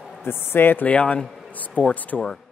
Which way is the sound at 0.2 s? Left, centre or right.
Left.